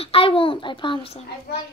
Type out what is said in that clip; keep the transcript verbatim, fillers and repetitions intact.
I won't. I promise I won't.